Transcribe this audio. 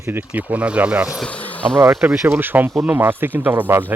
যে কি পোনা জালে আসছে। আমরা আরেকটা বিষয় বলি, সম্পূর্ণ মাছই কিন্তু আমরা বাছাই।